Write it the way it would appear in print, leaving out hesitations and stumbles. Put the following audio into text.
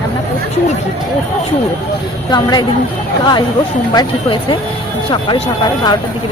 আমরা প্রচুর ভিড়, প্রচুর। তো আমরা একদিন আসবো, সোমবার ঠিক হয়েছে, সকাল সকাল 12টার দিকে।